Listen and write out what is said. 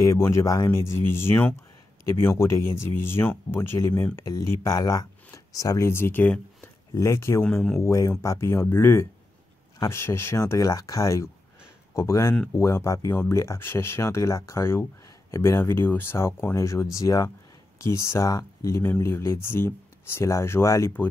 Bondye pa renmen divizyon. Depi yon kote gen divizyon, Bondye li menm li pa la. Sa vle di ke lè ke ou menm ou wè yon papiyon ble ap chèche antre lakay ou, konprann, ou wè yon papiyon ble ap chèche antre lakay ou, ebyen nan videyo sa ou konnen jodi a kisa li menm li vle di, se lajwa li pote.